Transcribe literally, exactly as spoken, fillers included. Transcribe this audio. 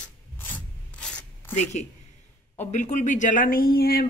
देखिए, और बिल्कुल भी जला नहीं है।